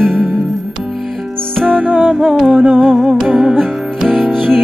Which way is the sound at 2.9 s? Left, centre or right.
Centre.